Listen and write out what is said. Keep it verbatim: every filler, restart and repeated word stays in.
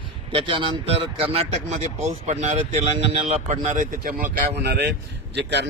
त्याच्यानंतर कर्नाटकमध्ये पाऊस पडणार आहे, तेलंगणाला पडणार आहे. त्याच्यामुळे काय होणार आहे, जे कर्नाटक.